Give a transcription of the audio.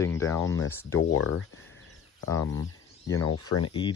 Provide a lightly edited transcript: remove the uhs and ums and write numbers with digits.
Down this door, you know, for an